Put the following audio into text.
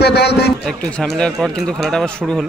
একটু ঝামেলার পর কিন্তু খেলাটা আবার শুরু হলো।